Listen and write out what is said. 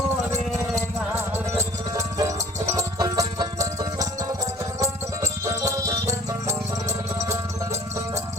না।